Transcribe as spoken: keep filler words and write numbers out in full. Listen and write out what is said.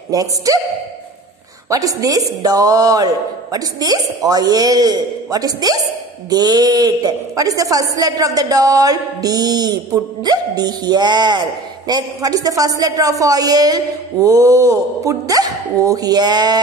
Next, what is this? Doll. What is this? Oil. What is this? Gate. What is the first letter of the doll? D. Put the D here. Next, what is the first letter of oil? O. Put the O here.